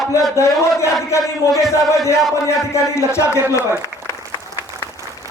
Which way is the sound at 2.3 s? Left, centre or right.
Left.